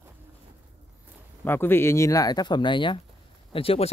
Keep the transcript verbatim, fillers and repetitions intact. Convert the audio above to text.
Và quý vị nhìn lại tác phẩm này nhé. Lần trước.